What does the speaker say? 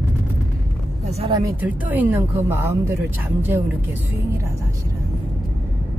그러니까 사람이 들떠있는 그 마음들을 잠재우는 게 수행이라 사실은.